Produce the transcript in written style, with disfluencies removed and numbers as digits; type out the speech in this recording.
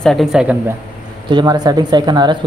Settings icon पे। तो जो हमारा सेटिंग्स आइकन आ रहा है।